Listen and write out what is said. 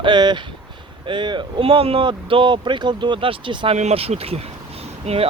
Умовно, до прикладу, навіть ті самі маршрутки.